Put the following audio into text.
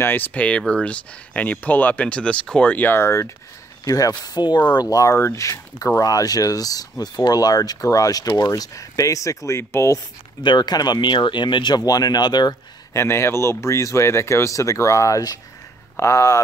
Nice pavers, and you pull up into this courtyard. You have four large garages with four large garage doors. Basically, both, they're kind of a mirror image of one another, and they have a little breezeway that goes to the garage.